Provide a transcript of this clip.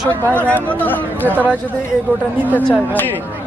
দর্শক ভাইরা, ক্রেতা ভাই যদি এই গরুটা নিতে চায় ভাই,